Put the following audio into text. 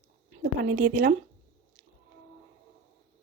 তো পানি দিয়ে দিলাম।